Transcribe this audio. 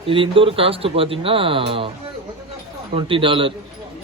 இது இந்த ஒரு காஸ்ட்டு பார்த்தீங்கன்னா $20.